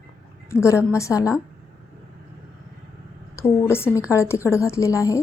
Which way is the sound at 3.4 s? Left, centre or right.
Centre.